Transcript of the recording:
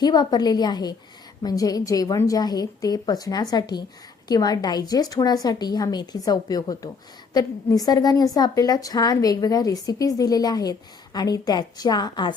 वापरलेली आहे. म्हणजे जेवण जे आहे ते पचण्यासाठी किंवा डायजेस्ट होण्यासाठी ह्या मेथीचा उपयोग होतो. तर निसर्गाने असं आपल्याला छान वेगवेगळ्या रेसिपीज दिलेल्या आहेत आणि त्याच्या.